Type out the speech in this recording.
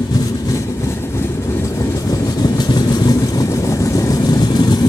(no speech)